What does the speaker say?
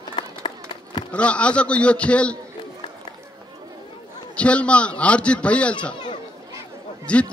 र आजको यो खेलमा हार जित भइहाल्छ, जित।